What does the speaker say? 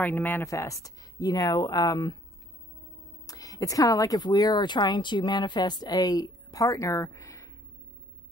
To manifest. You know, it's kind of like if we are trying to manifest a partner,